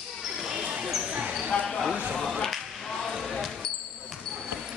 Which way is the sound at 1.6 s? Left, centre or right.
Centre.